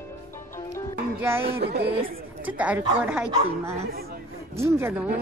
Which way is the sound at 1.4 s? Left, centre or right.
Right.